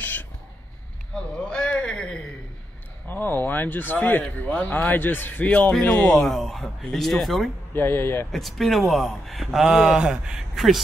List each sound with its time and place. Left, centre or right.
0.0 s a sound: left
1.1 s a sound: centre
3.1 s speech: left
6.2 s speech: centre
7.7 s speech: left
8.3 s speech: centre